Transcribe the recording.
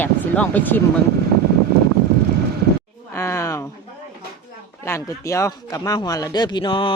บ สิลองไปชิมเบิ่ง อ้าว ร้านก๋วยเตี๋ยวกลับมาฮอดแล้วเด้อพี่น้